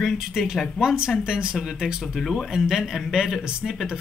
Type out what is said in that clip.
Going to take like one sentence of the text of the law and then embed a snippet of